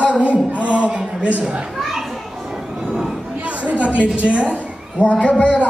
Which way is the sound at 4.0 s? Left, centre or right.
Right.